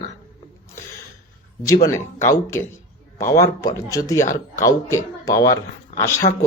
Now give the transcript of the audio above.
জীবনে কাউকে পাওয়ার পর যদি আর কাউকে পাওয়ার আশা।